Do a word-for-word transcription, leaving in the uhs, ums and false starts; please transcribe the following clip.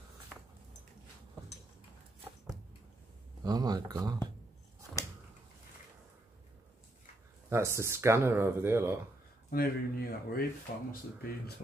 Oh my god. That's the scanner over there, look. I never even knew that were here before. It must have been.